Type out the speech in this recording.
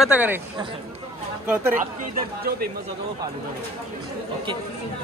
कळतं का रे? कळतं रे. आपके इधर जो फेमस होगा वो फालुदा. ओके.